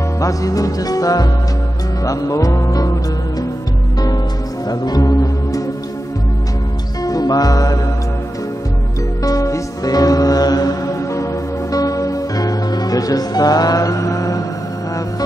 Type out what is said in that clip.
Ma se non ci sta l'amore, sta luna, sto mare, sti stelle che ci stanno.